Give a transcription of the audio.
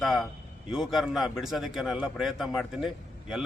ಯುವಕರನ್ನ ಬಿಡಿಸೋದಕ್ಕೆಲ್ಲ ಪ್ರಯತ್ನ ಮಾಡ್ತೀನಿ. ಎಲ್ಲ.